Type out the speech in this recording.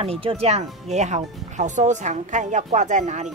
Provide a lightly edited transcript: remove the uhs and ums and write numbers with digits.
你就这样也好好收藏，看要挂在哪里。